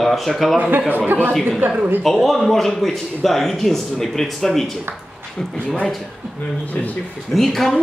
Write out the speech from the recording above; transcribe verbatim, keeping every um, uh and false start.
Шоколадный король, вот именно. Король. А он может быть, да, единственный представитель. Понимаете? Но не совсем. Никому.